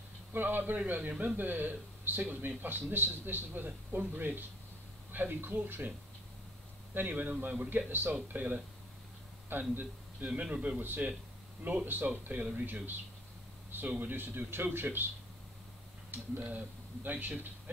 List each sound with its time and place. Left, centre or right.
0.3 s a man's voice: right
6.9 s a man's voice: right
16.1 s speech: right